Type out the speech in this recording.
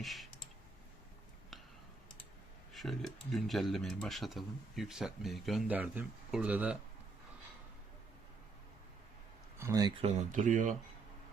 Şöyle güncellemeyi başlatalım. Yükseltmeyi gönderdim. Burada da ana ekranı duruyor.